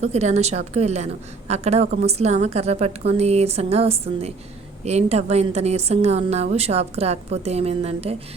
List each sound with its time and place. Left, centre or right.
0.0 s a woman's voice: right